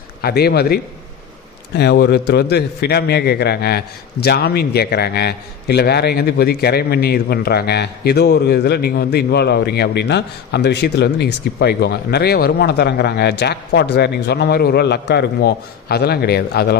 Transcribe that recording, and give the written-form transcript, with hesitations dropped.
அதே மாதிரி ஒருத்தர் வந்து ஃபினாமியாக கேட்குறாங்க, ஜாமீன் கேட்குறாங்க, இல்லை வேறு எங்கேருந்து இப்போதைக்கு கிரையம் பண்ணி இது பண்ணுறாங்க, ஏதோ ஒரு இதில் நீங்கள் வந்து இன்வால்வ் ஆகுறீங்க அப்படின்னா அந்த விஷயத்தில் வந்து நீங்கள் ஸ்கிப் ஆகிக்கோங்க. நிறைய வருமானம் தரங்கிறாங்க, ஜாக்பாட் சார் நீங்கள் சொன்ன மாதிரி ஒரு வேளை லக்காக இருக்குமோ, அதெல்லாம் கிடையாது. அதெல்லாம்.